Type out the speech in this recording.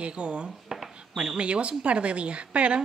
Llegó, bueno, me llegó hace un par de días, pero